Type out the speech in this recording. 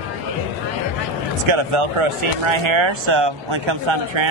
It's got a Velcro seam right here, so when it comes time to